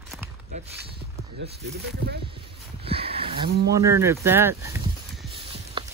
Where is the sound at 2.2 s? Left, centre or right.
Centre.